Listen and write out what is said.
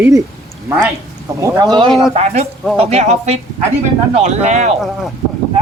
นี่ ไม่สมมุติเอาเลยหลับตานึกตรงเนี้ยออฟฟิศอันนี้เป็นถนนแล้ว อ่า